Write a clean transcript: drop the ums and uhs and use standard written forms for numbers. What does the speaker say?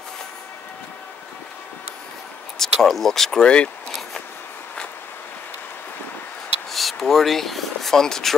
This car looks great. Sporty, fun to drive.